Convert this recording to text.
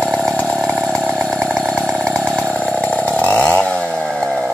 (no speech)